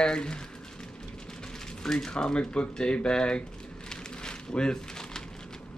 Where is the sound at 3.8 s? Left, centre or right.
Centre.